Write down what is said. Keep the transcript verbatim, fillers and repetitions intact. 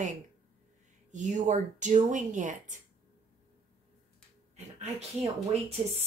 You are doing it. And I can't wait to